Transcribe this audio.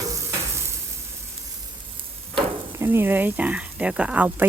แค่นี้เลยจ้ะ เดี๋ยวก็เอาไป